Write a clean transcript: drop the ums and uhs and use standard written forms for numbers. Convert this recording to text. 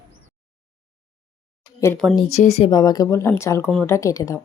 এরপর নিচে এসে বাবাকে বললাম চাল কুমড়োটা কেটে দাও।